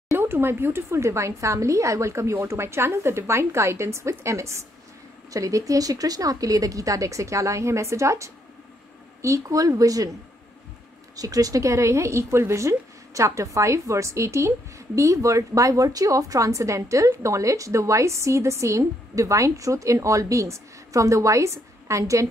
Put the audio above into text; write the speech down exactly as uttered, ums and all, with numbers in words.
Hello to my beautiful divine family. I welcome you all to my channel, The Divine Guidance with M S. चलिए देखते हैं श्री कृष्ण आपके लिए the Gita deck से क्या लाए हैं मैसेज आज। Equal vision. Shri Krishna कह रहे हैं equal vision, chapter five verse eighteen. Be by virtue of transcendental knowledge, the wise see the same divine truth in all beings. From the wise and gentle.